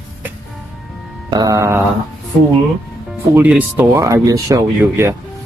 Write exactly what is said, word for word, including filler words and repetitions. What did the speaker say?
Uh, full fully restore. I will show you. Yeah.